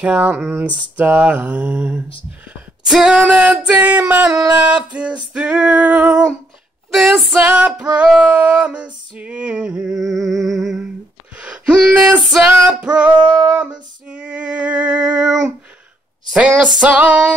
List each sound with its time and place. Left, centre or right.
0.0 s mantra: right
2.8 s female singing: centre
3.5 s mantra: right
4.0 s female singing: centre
6.9 s a sound: centre
7.4 s female singing: centre
9.9 s a sound: centre
11.3 s wail: centre
12.3 s female singing: centre
13.5 s mantra: centre
16.3 s mantra: centre